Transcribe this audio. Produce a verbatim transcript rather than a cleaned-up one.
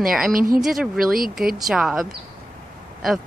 There, I mean, he did a really good job of